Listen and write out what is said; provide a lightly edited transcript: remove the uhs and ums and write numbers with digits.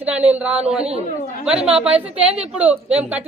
నేను రాను అని. మరి మా పరిస్థితి ఏంది ఇప్పుడు? మేము కట్టిన.